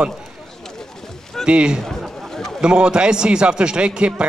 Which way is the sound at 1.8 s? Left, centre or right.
Centre.